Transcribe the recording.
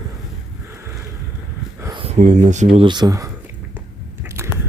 Bugün nasip olursa.